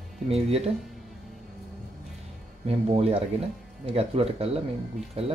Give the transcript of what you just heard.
ඉතින් මේ විදිහට මෙහෙම බෝලේ අරගෙන මේක ඇතුළට කරලා මේ මුකුත් කරලා.